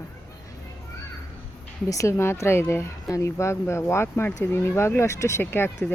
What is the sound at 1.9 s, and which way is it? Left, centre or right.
Speech, left.